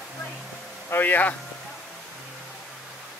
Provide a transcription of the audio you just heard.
Oh yeah.